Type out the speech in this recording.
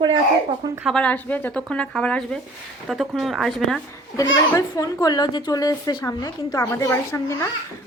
করে আছে কখন খাবার আসবে, যতক্ষণ না খাবার আসবে ততক্ষণ আসবে না। Delivery boy phone করলো যে চলে এসছে সামনে, কিন্তু আমাদের বাড়ির সামনে না।